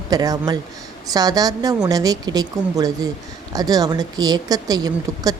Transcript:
பெறாமல் சாதாரண உணவே கிடைக்கும் பொழுது அது அவனுக்கு ஏக்கத்தையும் துக்கத்தையும்.